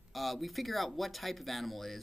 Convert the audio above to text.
We figure out what type of animal it is.